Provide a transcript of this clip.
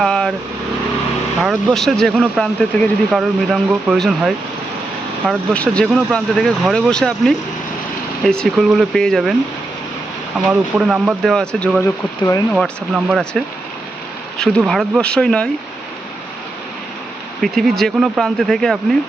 আর ভারতবর্ষের যে কোনো প্রান্তে থেকে যদি কারোর মৃদঙ্গ প্রয়োজন হয়, ভারতবর্ষের যে কোনো প্রান্ত থেকে ঘরে বসে আপনি এই শিকলগুলো পেয়ে যাবেন। আমার উপরে নাম্বার দেওয়া আছে, যোগাযোগ করতে পারেন, হোয়াটসঅ্যাপ নাম্বার আছে। শুধু ভারতবর্ষই নয়, পৃথিবীর যে কোনো প্রান্তে থেকে আপনি।